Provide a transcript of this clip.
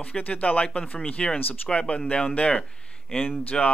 Don't forget to hit that like button for me here and subscribe button down there. And